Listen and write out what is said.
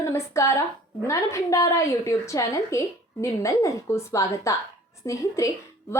ನಮಸ್ಕಾರ. ಜ್ಞಾನಭಂಡಾರ ಯೂಟ್ಯೂಬ್ ಚಾನೆಲ್ಗೆ ನಿಮ್ಮೆಲ್ಲರಿಗೂ ಸ್ವಾಗತ. ಸ್ನೇಹಿತರೆ.